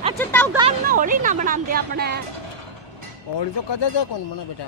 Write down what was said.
अच्छा, ताऊ गांव में होली ना मनाते अपने? होली तो कदे तो कौन मना बेटा।